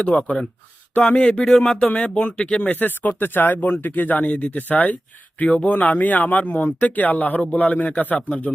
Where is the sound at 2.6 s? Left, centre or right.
Left.